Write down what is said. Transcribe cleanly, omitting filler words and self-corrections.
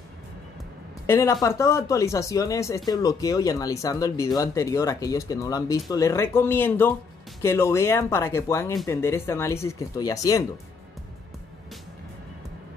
En el apartado de actualizaciones, este bloqueo y analizando el video anterior, aquellos que no lo han visto, les recomiendo que lo vean para que puedan entender este análisis que estoy haciendo.